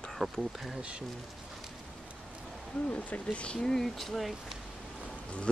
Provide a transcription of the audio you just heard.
Purple Passion. It's like this huge, like.